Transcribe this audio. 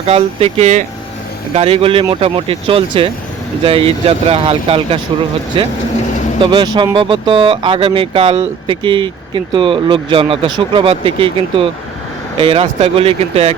সকাল থেকে গাড়িগুলি মোটামুটি চলছে, যে ঈদযাত্রা হালকা হালকা শুরু হচ্ছে। তবে সম্ভবত আগামীকাল থেকেই কিন্তু লোকজন, অর্থাৎ শুক্রবার থেকেই কিন্তু এই রাস্তাগুলি কিন্তু।